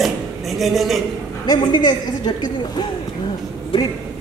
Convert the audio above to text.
नहीं नहीं नहीं नहीं नहीं, मुंडी नहीं, ऐसे झटके से। ब्रीथ।